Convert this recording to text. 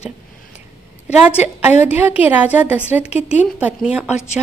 अयोध्या के राजा दशरथ की 3 पत्नियां और